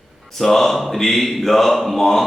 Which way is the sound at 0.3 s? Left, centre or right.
Centre.